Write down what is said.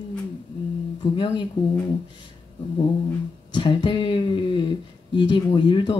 무명이고 뭐 잘 될 일이 뭐 일도.